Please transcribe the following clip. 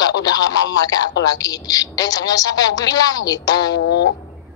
udah nggak mau memakai aku lagi. Dia jawabnya siapa yang bilang gitu.